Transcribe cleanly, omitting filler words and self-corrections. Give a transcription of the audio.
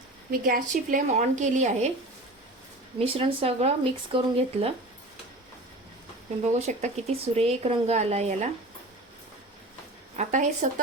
मी गॅसची flame on केली आहे. मिश्रण सगळं मिक्स करून घेतलं. तुम्ही बघू शकता किती सुरेख रंग आला याला. आता हे सतत.